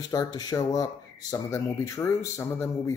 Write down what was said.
Start to show up. Some of them will be true, some of them will be